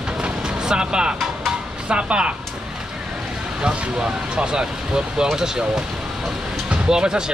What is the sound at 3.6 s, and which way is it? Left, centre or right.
Speech, right.